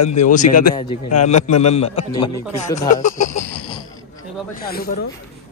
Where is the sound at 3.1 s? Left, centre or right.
Left.